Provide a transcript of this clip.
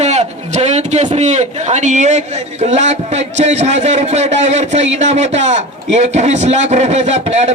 जयंत केसरी आणि 1,85,000 रुपये ड्रायव्हरचा इनाम होता. 21 लाख रुपयाचा फ्लॅट.